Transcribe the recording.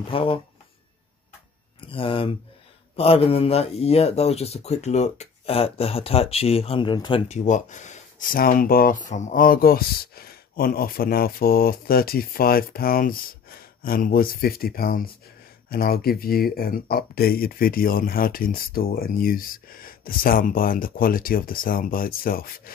Power. But other than that, yeah, that was just a quick look at the Hitachi 120 watt soundbar from Argos, on offer now for £35 and was £50. And I'll give you an updated video on how to install and use the soundbar and the quality of the soundbar itself.